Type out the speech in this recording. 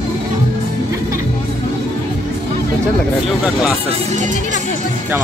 अच्छा लग रहा है योगा क्लासेस। क्या?